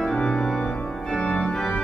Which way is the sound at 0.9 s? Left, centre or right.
Centre.